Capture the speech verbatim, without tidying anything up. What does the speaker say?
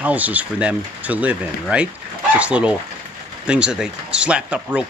Houses for them to live in, right? Just little things that they slapped up real.